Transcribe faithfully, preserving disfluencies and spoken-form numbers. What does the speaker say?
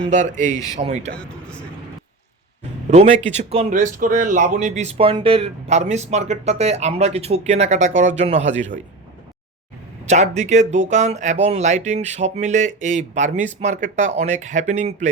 সন্ধ্যার এই সময়টা। রুমে কিছুক্ষণ রেস্ট করে লাবণী বিচ পয়েন্টের বার্মিস মার্কেটটাতে আমরা কিছু কেনাকাটা করার জন্য হাজির হই। চারদিকে দোকান এবং লাইটিং সব মিলে এই বার্মিস মার্কেটটা অনেক হ্যাপেনিং প্লেস।